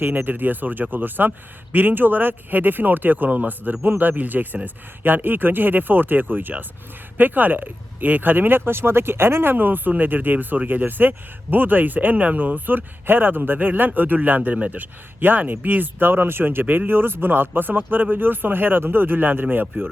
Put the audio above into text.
Nedir diye soracak olursam, birinci olarak hedefin ortaya konulmasıdır. Bunu da bileceksiniz. Yani ilk önce hedefi ortaya koyacağız. Pekala, kademeli yaklaşmadaki en önemli unsur nedir diye bir soru gelirse, burada ise en önemli unsur her adımda verilen ödüllendirmedir. Yani biz davranışı önce belirliyoruz, bunu alt basamaklara bölüyoruz, sonra her adımda ödüllendirme yapıyoruz.